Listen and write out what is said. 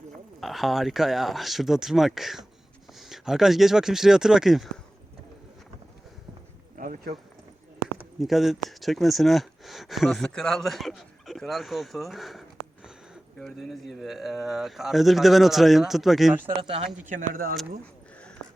Harika ya. Şurada oturmak. Hakan, geç bakayım şuraya, otur bakayım. Abi çok Dikkat et çökmesin ha. Burası kral koltuğu. Gördüğünüz gibi. Dur bir de ben oturayım. Tut bakayım. Karşı tarafta hangi kemerde abi bu?